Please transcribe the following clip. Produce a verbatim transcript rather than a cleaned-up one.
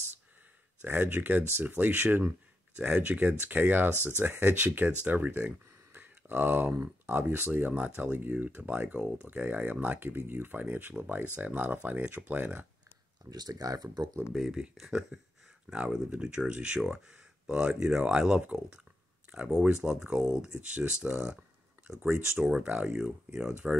It's a hedge against inflation. It's a hedge against chaos. It's a hedge against everything. Um, obviously, I'm not telling you to buy gold, okay? I am not giving you financial advice. I am not a financial planner. I'm just a guy from Brooklyn, baby. Now I live in the Jersey Shore. But, you know, I love gold. I've always loved gold. It's just a, a great store of value. You know, it's very